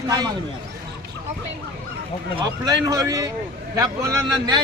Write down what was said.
Offline व्हावी, ह्या पोलांना न्याय.